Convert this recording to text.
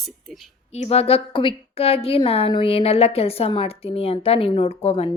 ಸಿಗ್ತೀನಿ. ಇವಾಗ ಕ್ವಿಕ್ಕಾಗಿ ನಾನು ಏನೆಲ್ಲ ಕೆಲಸ ಮಾಡ್ತೀನಿ ಅಂತ ನೀವು ನೋಡ್ಕೊಬನ್ನಿ.